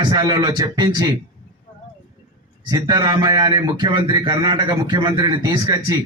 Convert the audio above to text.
పాఠశాలలో చెప్పించి సిద్ధరామయ్య అనే ముఖ్యమంత్రి, కర్ణాటక ముఖ్యమంత్రిని తీసుకొచ్చి.